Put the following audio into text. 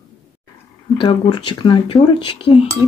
Это огурчик на терочке и